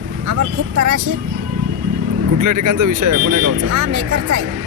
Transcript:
आम्हाला खूप त्रास आहे. कुठल्या ठिकाणचा विषय आहे, पुणे गावचा? हा मेकरचा आहे.